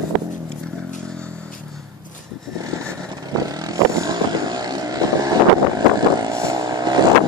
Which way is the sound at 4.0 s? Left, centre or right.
Right.